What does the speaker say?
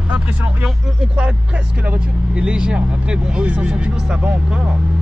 Impressionnant. Et on croirait presque que la voiture est légère. Après, bon, 500 kilos, ça va encore.